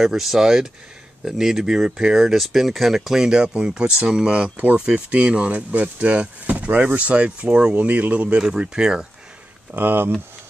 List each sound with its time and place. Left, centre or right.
0.0 s speech: centre
9.7 s speech: right